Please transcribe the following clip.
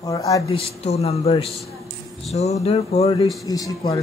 Or add these two numbers. So therefore this is equal.